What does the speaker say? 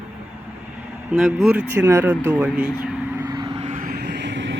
На гурті Народовій.